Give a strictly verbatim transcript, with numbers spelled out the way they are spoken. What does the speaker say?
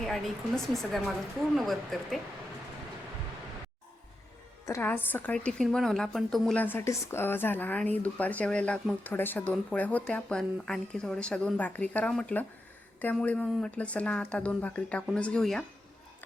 आणि इकडूनच मी सध्या माझं पूर्ण वर्क करते. तर आज सकाळी टिफिन बनवला, पण तो मुलांसाठीच झाला आणि दुपारच्या वेळेला मग थोड्याशा दोन पोळ्या होत्या, पण आणखी थोड्याशा दोन भाकरी करा म्हटलं. त्यामुळे मग म्हटलं चला आता दोन भाकरी टाकूनच घेऊया.